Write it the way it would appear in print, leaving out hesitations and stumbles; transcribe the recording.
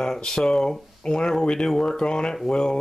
So whenever we do work on it, we'll